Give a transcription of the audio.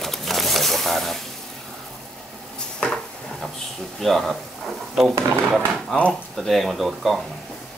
ครับน้ำหอยบัวคานครับ ครับสุดยอดครับต้มขี้ครับเอ้าตะแดงมาโดนกล้อง